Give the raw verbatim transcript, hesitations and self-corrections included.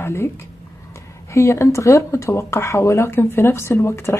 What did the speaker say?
عليك، هي أنت غير متوقعها، ولكن في نفس الوقت راح.